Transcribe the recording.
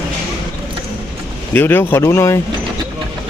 เดี๋ยวเดี๋ยวขอดูหน่อย